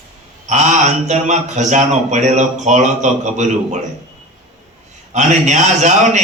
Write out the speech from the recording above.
આ અંતરમાં ખજાનો પડેલો, ખોળો તો ખબર પડે. અને ન્યા જાઓ ને.